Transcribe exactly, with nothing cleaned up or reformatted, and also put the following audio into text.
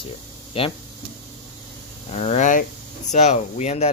Here. Okay? All right. So we end that.